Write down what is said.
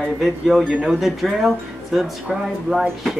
My video, you know the drill. Subscribe, like, share.